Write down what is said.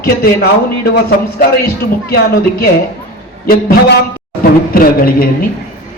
ಮುಖ್ಯತೆ, ನಾವು ನೀಡುವ ಸಂಸ್ಕಾರ ಎಷ್ಟು ಮುಖ್ಯ ಅನ್ನೋದಕ್ಕೆ ಯದ್ಭವಾಂ ಪವಿತ್ರ ಗಳಿಗೆಯಲ್ಲಿ.